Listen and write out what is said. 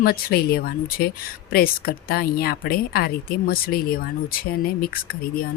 મસળી લેવાનું છે. પ્રેસ કરતાં અહીંયા આપણે આ રીતે મસળી લેવાનું છે અને મિક્સ કરી દેવાનું.